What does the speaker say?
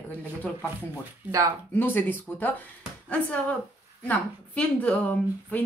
În legătură cu parfumuri. Da. Nu se discută. Însă, na, fiind